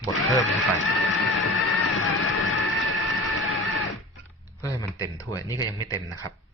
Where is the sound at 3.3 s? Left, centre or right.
Left.